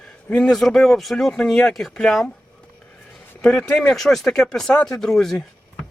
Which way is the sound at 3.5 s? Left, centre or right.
Centre.